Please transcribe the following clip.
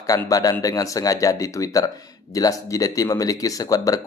Badan dengan sengaja di Twitter. Jelas JDT memiliki skuad.